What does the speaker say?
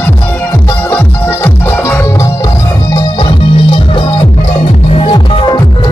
(no speech)